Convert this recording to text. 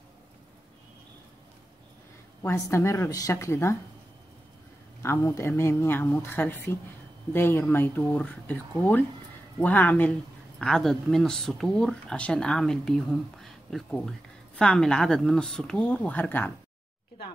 وهستمر بالشكل ده، عمود امامي عمود خلفي داير ما يدور الكول، وهعمل عدد من السطور عشان اعمل بيهم الكول. فاعمل عدد من السطور وهرجع له كده.